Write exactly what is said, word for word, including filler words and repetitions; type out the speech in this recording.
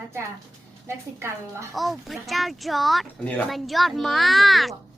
จากเม็กซิกันเหรอ โอ้พระเจ้าจอร์จ อันนี้ล่ะ มันยอดมาก อันนี้เห็ดลวก